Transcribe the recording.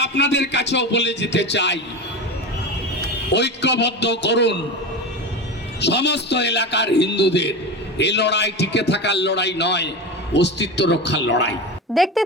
আপনাদের কাছেও বলে যেতে চাই, ঐক্যবদ্ধ করুন সমস্ত এলাকার হিন্দুদের। এ লড়াই টিকে থাকার লড়াই নয়, অস্তিত্ব রক্ষার লড়াই। দেখতে।